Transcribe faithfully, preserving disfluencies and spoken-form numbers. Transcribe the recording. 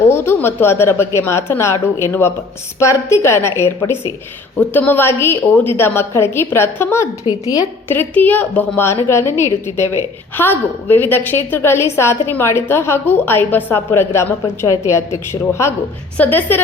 ಓದು ಮತ್ತು ಅದರ ಬಗ್ಗೆ ಮಾತನಾಡು ಎನ್ನುವ ಪ- ಸ್ಪರ್ಧೆಗಳನ್ನು ಏರ್ಪಡಿಸಿ ಉತ್ತಮವಾಗಿ ಓದಿದ ಮಕ್ಕಳಿಗೆ ಪ್ರಥಮ, ದ್ವಿತೀಯ, ತೃತೀಯ ಬಹುಮಾನಗಳನ್ನು ನೀಡುತ್ತಿದ್ದೇವೆ. ಹಾಗೂ ವಿವಿಧ ಕ್ಷೇತ್ರಗಳಲ್ಲಿ ಸಾಧನೆ ಮಾಡಿದ ಹಾಗೂ ಐಬಸಾಪುರ ಗ್ರಾಮ ಪಂಚಾಯಿತಿ ಅಧ್ಯಕ್ಷರು ಹಾಗೂ ಸದಸ್ಯರ.